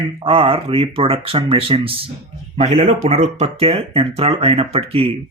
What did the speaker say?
Are reproduction machines. మహిళలు పునరుత్పత్తి యంత్రాలు అయినప్పటికీ.